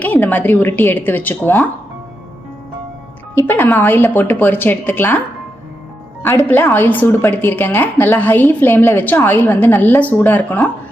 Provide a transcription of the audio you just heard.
இந்த மாதிரி உருட்டி எடுத்து வச்சுக்குவோம். இப்போ நம்ம ஆயிலில் போட்டு பொரிச்சு எடுத்துக்கலாம். அடுப்பில் ஆயில் சூடுபடுத்தியிருக்கேங்க. நல்லா ஹை ஃப்ளேமில் வச்சு ஆயில் வந்து நல்லா சூடாக இருக்கணும்.